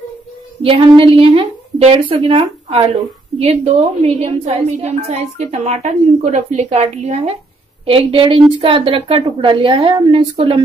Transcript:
ये हमने लिए हैं 150 ग्राम आलू। ये दो मीडियम साइज के टमाटर, इनको रफली काट लिया है। 1-1.5 इंच का अदरक का टुकड़ा लिया है हमने, इसको लंबे।